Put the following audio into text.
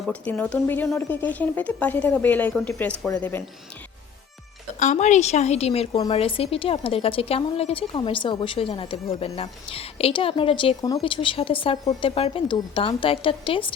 পরবর্তী নতুন video notification পেতে পাশে থাকা বেল আইকনটি প্রেস করে দেবেন। আমার এই শাহি ডিমের কোরমা রেসিপিটি আপনাদের কাছে কেমন লেগেছে কমেন্টসে অবশ্যই জানাতে ভুলবেন না। এইটা আপনারা যে কোনো কিছুর সাথে সার্ভ করতে পারবেন, দুর্দান্ত একটা টেস্ট।